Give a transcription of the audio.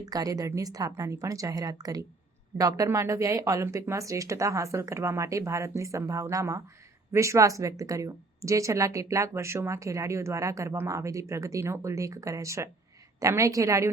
કાર્યદળની સ્થાપનાની પણ જાહેરાત કરી. ડોક્ટર માંડવિયાએ ઓલિમ્પિકમાં શ્રેષ્ઠતા હાંસલ કરવા માટે ભારતની સંભાવનામાં વિશ્વાસ વ્યક્ત કર્યો, જે છેલ્લા કેટલાક વર્ષોમાં ખેલાડીઓ દ્વારા કરવામાં આવેલી પ્રગતિનો ઉલ્લેખ કરે છે. તેમણે ખેલાડીઓ.